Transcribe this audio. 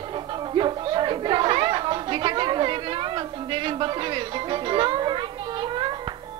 Dikkat edin, derin almasın. Derin batırıverir. Dikkat edin.